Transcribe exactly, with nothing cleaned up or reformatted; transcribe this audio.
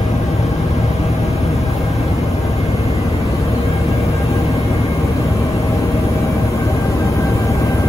(no speech)